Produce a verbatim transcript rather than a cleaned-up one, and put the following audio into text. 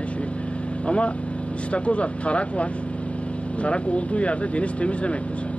Şey. Ama istakoz var, tarak var. Tarak olduğu yerde deniz temiz demektir.